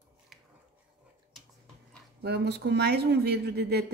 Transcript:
Vamos com mais um vidro de